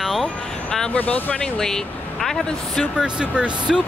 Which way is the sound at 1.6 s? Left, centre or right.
Centre.